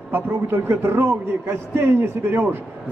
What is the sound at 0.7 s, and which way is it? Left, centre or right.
A man's voice, right.